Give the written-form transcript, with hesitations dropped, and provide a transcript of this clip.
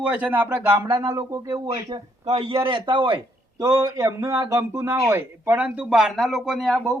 હોય છે ને આપણા ગામડાના લોકો કેવું હોય છે કે અહીંયા રહેતા હોય તો એમને આ ગમતું ના હોય, પરંતુ બહારના લોકોને આ બહુ.